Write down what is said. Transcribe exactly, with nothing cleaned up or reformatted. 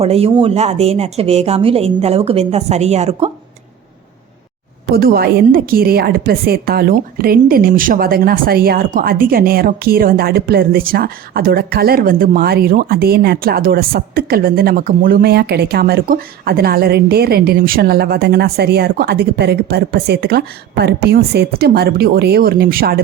குழையவும் இல்லை, அதே நேரத்தில் வேகாமையும் இல்லை. இந்த அளவுக்கு வெந்தால் சரியாக இருக்கும். பொதுவாக எந்த கீரையை அடுப்பில் சேர்த்தாலும் ரெண்டு நிமிஷம் வதங்கினா சரியாக இருக்கும். அதிக நேரம் கீரை வந்து அடுப்பில் இருந்துச்சுன்னா அதோட கலர் வந்து மாறிடும். அதே நேரத்தில் அதோட சத்துக்கள் வந்து நமக்கு முழுமையாக கிடைக்காம இருக்கும். அதனால் ரெண்டே ரெண்டு நிமிஷம் நல்லா வதங்கினா சரியாக இருக்கும். அதுக்கு பிறகு பருப்பை சேர்த்துக்கலாம். பருப்பையும் சேர்த்துட்டு மறுபடியும் ஒரே ஒரு நிமிஷம் அடுப்பு.